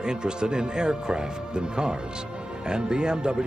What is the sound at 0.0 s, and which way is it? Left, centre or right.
A man's voice, right.